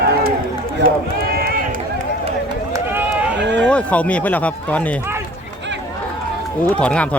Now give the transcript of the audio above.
โอ้ย เขามีไปแล้วครับตอนนี้ โอ้ถอดงามถอด